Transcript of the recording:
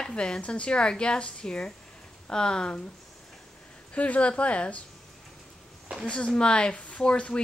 Van, since you're our guest here, who should I play as? This is my fourth week.